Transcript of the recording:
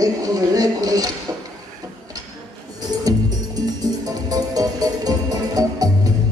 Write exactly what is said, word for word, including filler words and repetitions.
Lecule, lecule.